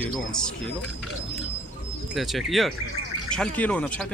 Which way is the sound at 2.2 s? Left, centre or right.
Centre.